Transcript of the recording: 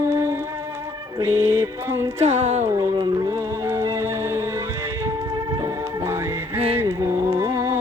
กลีบของเจ้าหล่นโรย ดอกใบแห้งโห